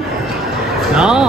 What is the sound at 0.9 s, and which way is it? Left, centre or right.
Speech, centre.